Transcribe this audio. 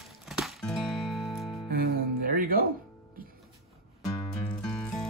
And there you go.